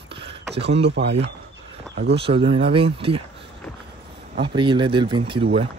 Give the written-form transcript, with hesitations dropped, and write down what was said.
Secondo paio, agosto del 2020, aprile del 22.